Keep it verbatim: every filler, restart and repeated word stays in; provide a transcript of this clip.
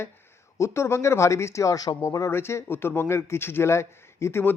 উত্তরবঙ্গের ভারী বৃষ্টি হওয়ার সম্ভাবনা রয়েছে। উত্তরবঙ্গের কিছু জেলায় ইতিমধ্যে।